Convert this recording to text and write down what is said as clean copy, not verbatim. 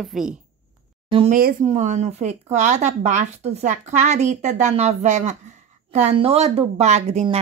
TV. No mesmo ano, foi Clara Bastos, a Clarita da novela Canoa do Bagre na